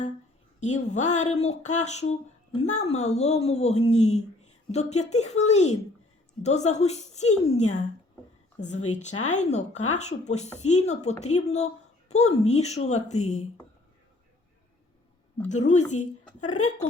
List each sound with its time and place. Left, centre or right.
0.6 s speech: left
15.4 s speech: left